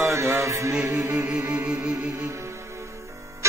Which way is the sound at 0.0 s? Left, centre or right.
Right.